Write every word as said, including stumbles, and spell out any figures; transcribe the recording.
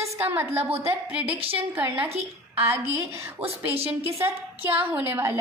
का मतलब होता है प्रिडिक्शन करना कि आगे उस पेशेंट के साथ क्या होने वाला।